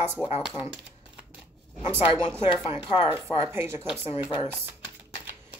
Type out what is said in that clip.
Possible outcome. I'm sorry, one clarifying card for our Page of Cups in reverse.